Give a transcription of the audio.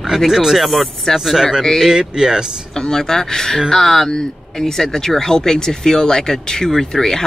I think it was about 7 or 8. Yes. Something like that. And you said that you were hoping to feel like a 2 or 3.